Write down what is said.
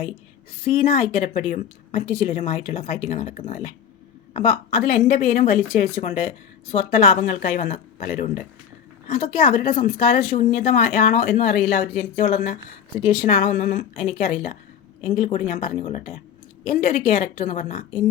സീന ഐക്കരപ്പടിയും മറ്റു ചിലരുമായിട്ടുള്ള ഫൈറ്റിങ് നടക്കുന്നതല്ലേ. അപ്പോൾ അതിലെന്റെ പേരും വലിച്ചഴിച്ചുകൊണ്ട് സ്വത്ത ലാഭങ്ങൾക്കായി വന്ന പലരുണ്ട്. അതൊക്കെ അവരുടെ സംസ്കാര ശൂന്യതയാണോ എന്നും അറിയില്ല, അവർ ജനിച്ചു വളർന്ന സിറ്റുവേഷനാണോ എന്നൊന്നും എനിക്കറിയില്ല. എങ്കിൽ കൂടി ഞാൻ പറഞ്ഞുകൊള്ളട്ടെ, എന്റെ ഒരു ക്യാരക്ടർ എന്ന് പറഞ്ഞാൽ.